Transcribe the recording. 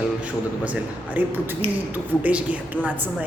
शोधत बसेल, अरे पृथ्वी, तू फुटेज घेतलाच नाही.